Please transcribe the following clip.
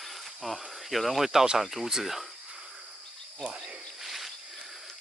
哦，有人会到场阻止。哇！